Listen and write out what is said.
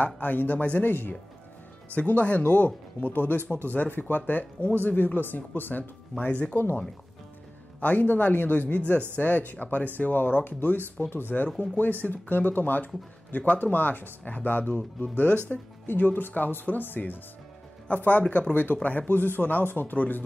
Ainda mais energia. Segundo a Renault, o motor 2.0 ficou até 11,5% mais econômico. Ainda na linha 2017, apareceu a Oroch 2.0 com o conhecido câmbio automático de 4 marchas, herdado do Duster e de outros carros franceses. A fábrica aproveitou para reposicionar os controles do